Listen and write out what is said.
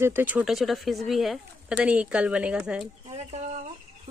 तो छोटा छोटा फिश भी है, पता नहीं ये कल बनेगा शायद।